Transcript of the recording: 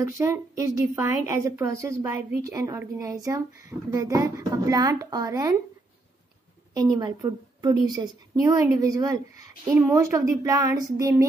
Reproduction is defined as a process by which an organism, whether a plant or an animal, produces new individual. In most of the plants, they may